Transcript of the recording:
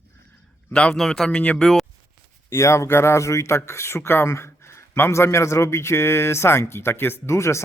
Dawno tam mnie nie było. Ja w garażu i tak szukam. Mam zamiar zrobić sanki, takie duże.